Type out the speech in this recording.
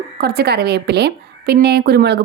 കുറച്ച് കറിവേപ്പിലയും പിന്നെ കുരുമുളക്.